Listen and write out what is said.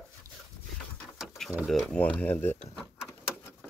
Trying to do it one-handed.